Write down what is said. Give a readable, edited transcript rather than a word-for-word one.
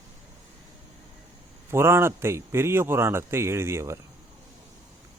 புராணத்தை, பெரிய புராணத்தை எழுதியவர்.